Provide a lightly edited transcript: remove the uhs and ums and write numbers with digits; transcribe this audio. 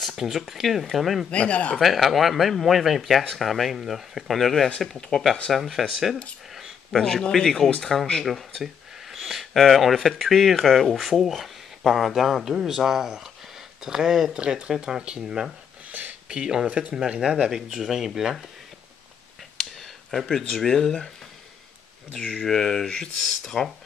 Ce qui nous a coûté quand même 20 $. 20, ah ouais, même moins 20 piastres quand même, là. Fait qu'on a eu assez pour trois personnes facile. Parce que j'ai coupé des grosses tranches, là, tu sais. On l'a fait cuire au four pendant 2 heures. Très, très, très tranquillement. Puis on a fait une marinade avec du vin blanc, un peu d'huile, du jus de citron.